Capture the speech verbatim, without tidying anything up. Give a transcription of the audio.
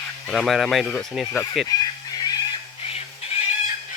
Ramai-ramai duduk sini sedap sikit.